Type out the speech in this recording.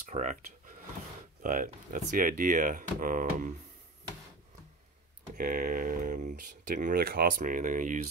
Correct. But that's the idea. And it didn't really cost me anything. I used